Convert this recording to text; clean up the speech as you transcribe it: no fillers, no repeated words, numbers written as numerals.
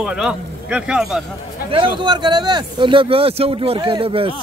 قال كعبان. ولد ورقة لاباس. لاباس ولد ورقة لاباس.